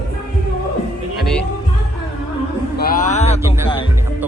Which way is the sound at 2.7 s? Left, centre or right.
Left.